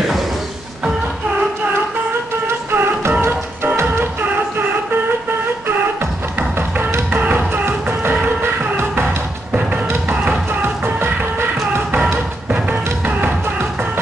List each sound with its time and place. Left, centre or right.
2.4 s music: right
7.1 s music: right
9.5 s music: right
10.5 s music: right
11.7 s music: right